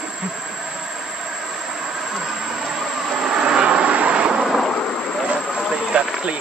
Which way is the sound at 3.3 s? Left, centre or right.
Right.